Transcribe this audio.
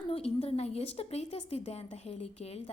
ನಾನು ಇಂದ್ರನ ಎಷ್ಟು ಪ್ರೀತಿಸ್ತಿದ್ದೆ ಅಂತ ಹೇಳಿ ಕೇಳ್ದ.